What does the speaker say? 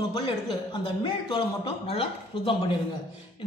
பல் எடுத்து அந்த மேல் தோலை மட்டும் நல்லா சுத்தம் பண்ணிடுங்க.